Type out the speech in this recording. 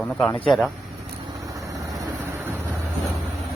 ഒന്ന് കാണിച്ചു തരാം.